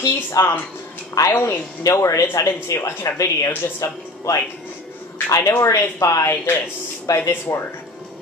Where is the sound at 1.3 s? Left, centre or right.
Left.